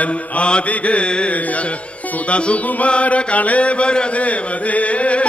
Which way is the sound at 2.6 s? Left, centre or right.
Left.